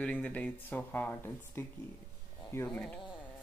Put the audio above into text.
During the day it's so hot and sticky, humid.